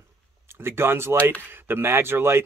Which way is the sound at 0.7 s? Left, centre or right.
Right.